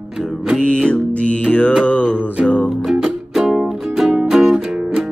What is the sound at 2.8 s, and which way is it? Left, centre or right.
Music, centre.